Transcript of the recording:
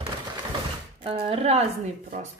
Разные просто.